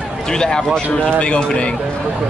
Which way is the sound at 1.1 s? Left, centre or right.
Left.